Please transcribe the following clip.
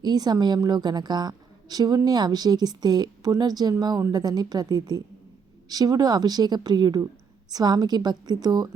ఈ సమయంలో గనక శివుణ్ణి అభిషేకిస్తే పునర్జన్మ ఉండదని ప్రతీతి. శివుడు అభిషేక ప్రియుడు. స్వామికి భక్తితో.